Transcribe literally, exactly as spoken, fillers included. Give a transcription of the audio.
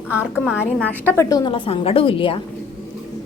ആർക്കും ആരെയും നഷ്ടപ്പെട്ടു എന്നുള്ള സങ്കടവും ഇല്ല.